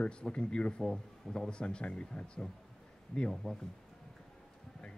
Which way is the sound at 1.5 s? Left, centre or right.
Left.